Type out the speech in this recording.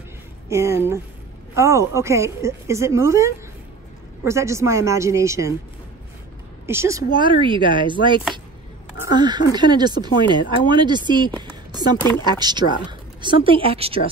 In, oh, okay. Is it moving? Or is that just my imagination? It's just water, you guys. Like, I'm kind of disappointed. I wanted to see something extra, something extra.